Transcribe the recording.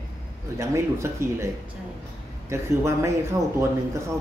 ยังไม่หลุดสักทีเลย ใช่ ก็คือว่าไม่เข้าตัวหนึ่งก็เข้า